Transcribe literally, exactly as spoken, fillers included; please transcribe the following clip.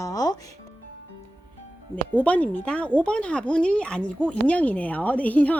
네, 오 번입니다. 오 번 화분이 아니고 인형이네요. 네, 인형.